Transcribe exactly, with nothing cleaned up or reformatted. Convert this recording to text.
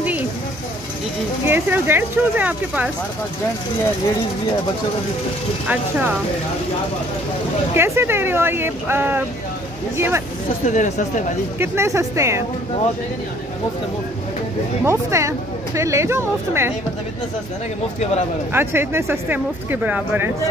जी जी जी ये सिर्फ gents shoes है आपके पास? हमारे पास जेंट्स भी है, लेडीज भी है, बच्चों का भी। अच्छा, कैसे दे रहे हो ये? आ, ये सस्ते दे रहे हैं, सस्ते भाजी। कितने सस्ते हैं? बहुत मुफ्त है, मुफ्त। मुफ्त है? फिर ले जाओ मुफ्त में। नहीं मतलब इतने सस्ते हैं ना कि मुफ्त के बराबर है। अच्छा, इतने सस्ते मुफ्त के बराबर हैं।